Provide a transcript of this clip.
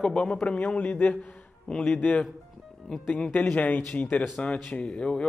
Obama, para mim, é um líder inteligente, interessante. Eu